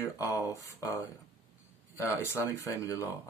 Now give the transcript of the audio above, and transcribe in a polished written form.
Of Islamic family law.